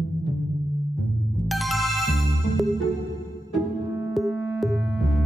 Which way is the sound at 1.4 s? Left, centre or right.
Centre.